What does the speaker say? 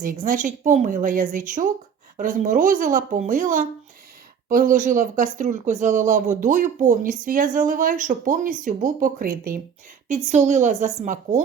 Значить, помила язичок, розморозила, помила, положила в каструльку, залила водою, повністю я заливаю, щоб повністю був покритий. Підсолила за смаком.